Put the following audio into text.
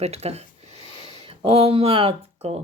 Peczkach. O matko.